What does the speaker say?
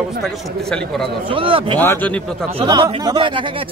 ব্যবস্থাকে শক্তিশালী করা দরকার, মহাজনী প্রথা।